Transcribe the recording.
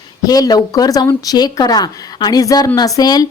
हे लवकर जाऊन चेक करा आणि जर नसेल.